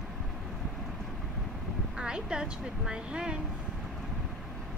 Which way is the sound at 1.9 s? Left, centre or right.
Centre.